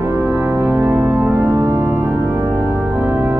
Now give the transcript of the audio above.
(no speech)